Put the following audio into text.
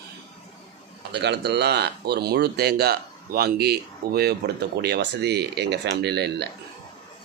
அந்த காலத்துலலாம் ஒரு முழு தேங்காய் வாங்கி உபயோகப்படுத்தக்கூடிய வசதி எங்கள் ஃபேமிலியில் இல்லை.